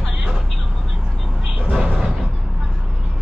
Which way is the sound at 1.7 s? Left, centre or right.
Centre.